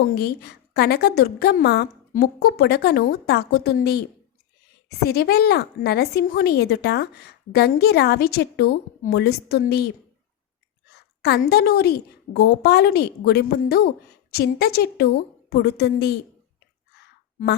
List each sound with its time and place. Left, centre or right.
0.1 s a woman's voice: left
11.2 s a woman's voice: left